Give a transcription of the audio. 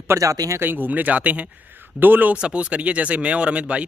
पर जाते हैं, कहीं घूमने जाते हैं, दो लोग सपोज करिए, जैसे मैं और अमित भाई।